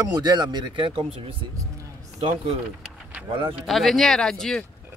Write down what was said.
Un modèle américain comme celui-ci. Donc, voilà. L'avenir est radieux.